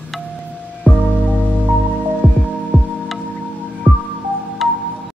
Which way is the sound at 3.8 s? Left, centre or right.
Right.